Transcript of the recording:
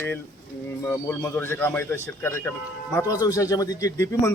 मोलमजुरीचे काम आहेत, शेतकऱ्याचे काम. महत्त्वाचा विषय याच्यामध्ये जी डीपी.